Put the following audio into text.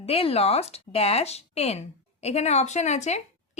They lost dash pen. এখানে option আছে।